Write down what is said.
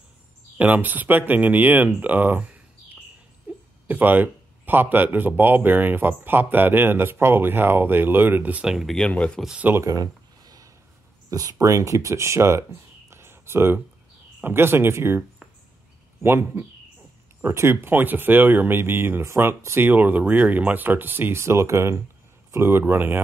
And I'm suspecting in the end, if I pop that, there's a ball bearing, if I pop that in, that's probably how they loaded this thing to begin with, with silicone. The spring keeps it shut. So I'm guessing if you're one or 2 points of failure, maybe in the front seal or the rear, you might start to see silicone fluid running out.